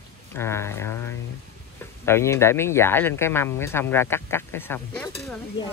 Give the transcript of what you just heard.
Trời ơi. Tự nhiên để miếng vải lên cái mâm cái xong ra cắt cắt cái xong.